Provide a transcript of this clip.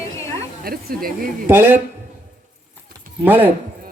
तळ्यात मळ्यात.